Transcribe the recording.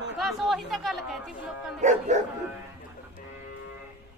بس اوہی تاں گل کہتی وی لوکاں دے۔